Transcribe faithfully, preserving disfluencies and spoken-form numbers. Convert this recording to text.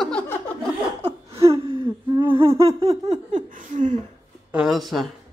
Așa.